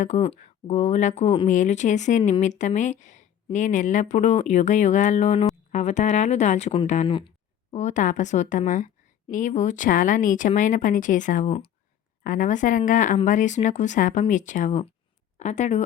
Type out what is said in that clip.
గోవులకు మేలు చేసే నిమిత్తమే నేనెల్లప్పుడూ యుగ యుగాల్లోనూ అవతారాలు దాల్చుకుంటాను. ఓ తాపసోత్తమ, నీవు చాలా నీచమైన పని చేశావు. అనవసరంగా అంబరీషునకు శాపం ఇచ్చావు. అతడు.